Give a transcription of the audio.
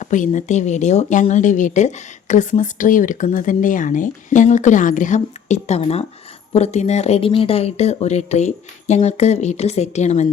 അപ്പോൾ ഇന്നത്തെ വീഡിയോ ഞങ്ങളുടെ വീട്ടിൽ ക്രിസ്മസ് ട്രീ ഒരുക്കുന്നതിന്റെയാണ്. ഞങ്ങൾക്കൊരാഗ്രഹം ഇത്തവണ പുറത്തുനിന്ന് റെഡിമെയ്ഡായിട്ട് ഒരു ട്രീ ഞങ്ങൾക്ക് വീട്ടിൽ സെറ്റ് ചെയ്യണമെന്ന്.